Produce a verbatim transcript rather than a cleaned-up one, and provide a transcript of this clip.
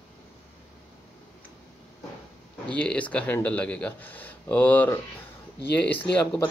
ये इसका हैंडल लगेगा। और ये इसलिए आपको बता।